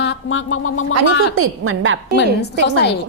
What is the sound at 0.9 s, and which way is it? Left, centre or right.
A woman's voice, right.